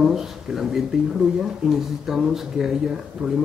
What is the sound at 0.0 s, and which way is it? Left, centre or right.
A man's voice, centre.